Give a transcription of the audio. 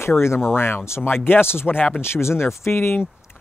carry them around. So my guess is what happened, she was in there feeding.